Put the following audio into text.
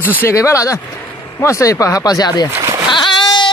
Sossego aí, vai lá, dá. Mostra aí pra rapaziada aí.